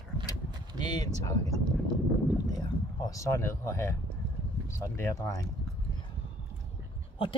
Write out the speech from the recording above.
Lige en target. Sådan der. Og så ned og have sådan der, dreng. Og